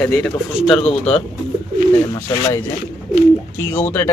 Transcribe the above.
এটা একটা ফুস্টার কবুতর, দেখেন মাশাআল্লাহ। এই যে কি কবুতর এটা?